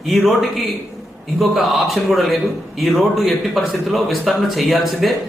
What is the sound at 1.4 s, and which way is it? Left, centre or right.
Speech, centre.